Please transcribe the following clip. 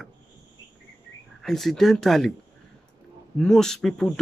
Incidentally, most people.